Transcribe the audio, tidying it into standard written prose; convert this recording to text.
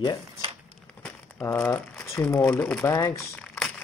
Yet. Two more little bags.